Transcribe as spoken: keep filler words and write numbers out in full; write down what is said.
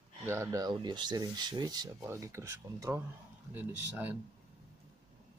Nggak ada audio steering switch, apalagi cruise control. Ini desain.